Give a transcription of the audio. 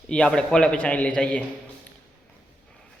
એ આપણે ખોલે પછી અહીં લઈ જઈએ.